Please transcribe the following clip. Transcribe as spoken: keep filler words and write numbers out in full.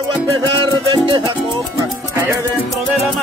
A pesar de que esa copa cabe dentro de la mano.